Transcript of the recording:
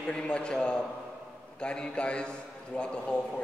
Pretty much guiding you guys throughout the whole 4